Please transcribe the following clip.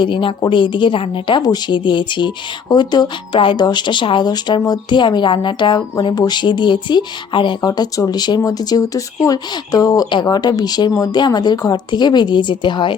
দেরি না করে এদিকে রান্নাটা বসিয়ে দিয়েছি। হয়তো প্রায় 10টা 10:30টার মধ্যে আমি রান্নাটা মানে বসিয়ে দিয়েছি। আর 11:40-এর মধ্যে যেহেতু স্কুল, তো 11:20-এর মধ্যে আমাদের ঘর থেকে বেরিয়ে যেতে হয়।